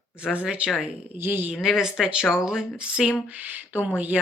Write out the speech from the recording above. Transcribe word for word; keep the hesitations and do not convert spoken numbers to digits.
Зазвичай її не вистачало всім, тому я.